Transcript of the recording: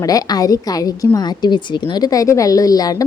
നമ്മുടെ അരി കഴുകി മാറ്റി വെച്ചിരിക്കുന്നു. ഒരു തരി വെള്ളമില്ലാണ്ട്.